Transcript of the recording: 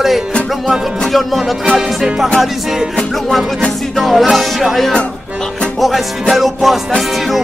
Le moindre bouillonnement neutralisé, paralysé. Le moindre dissident, lâche rien. On reste fidèle au poste, un stylo.